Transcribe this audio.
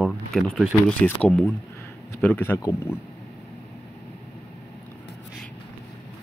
Que no estoy seguro si es común. Espero que sea común.